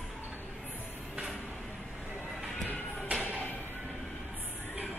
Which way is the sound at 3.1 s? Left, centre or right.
Right.